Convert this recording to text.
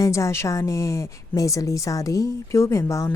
န်ဂျာရှားနှင့် မယ်ဇလီစသည် ပျိုးပင်ပေါင်း